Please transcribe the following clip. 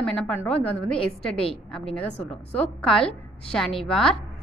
நம்ம என்ன பண்ணுறோம், இது வந்து எஸ்டர்டே அப்படிங்கிறத சொல்கிறோம். ஸோ கல் ஷனிவார்.